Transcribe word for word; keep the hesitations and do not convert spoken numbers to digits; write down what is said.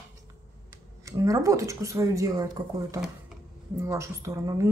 Наработочку свою делают какую-то в вашу сторону.